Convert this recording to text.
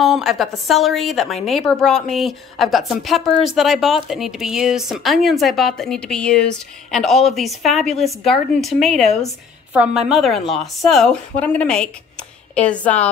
I've got the celery that my neighbor brought me. I've got some peppers that I bought that need to be used, some onions I bought that need to be used, and all of these fabulous garden tomatoes from my mother-in-law. So what I'm gonna make is